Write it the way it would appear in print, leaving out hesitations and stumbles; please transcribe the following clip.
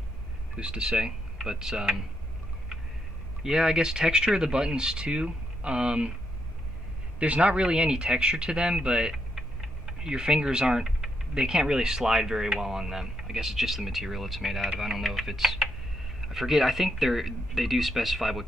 Who's to say? But yeah, I guess texture of the buttons too. There's not really any texture to them, but your fingers aren't, they can't really slide very well on them. I guess it's just the material it's made out of. I don't know if it's, I forget, I think they do specify what